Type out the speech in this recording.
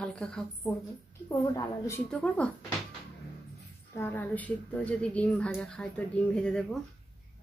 হালকা করবো, কী করবো, ডাল আলু সিদ্ধ করবো। ডাল আলু সিদ্ধ, যদি ডিম ভাজা খায় তো ডিম ভেজে দেবো।